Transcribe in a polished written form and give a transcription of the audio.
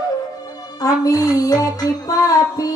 আমি এক পাপী।